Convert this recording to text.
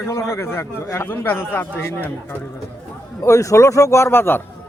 1600 গেছে একজন বেচা, আর দেখিনি আমি কাউরি বেচা। ওই 1600 গড় বাজার।